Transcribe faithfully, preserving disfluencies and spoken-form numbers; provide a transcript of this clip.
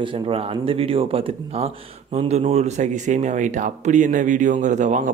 Send பண்ணேன். அந்த வீடியோவை பார்த்துட்டு நான் நொந்து நூடுல்ஸ் ஆகி சேமியா ஆகிட்டேன். அப்படி என்ன வீடியோங்கிறத வாங்க.